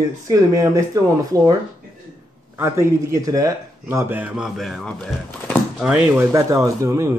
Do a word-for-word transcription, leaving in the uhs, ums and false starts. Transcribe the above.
Excuse me, ma'am. They're still on the floor. I think you need to get to that. My bad, my bad, my bad. All right, anyway, back to what I was doing.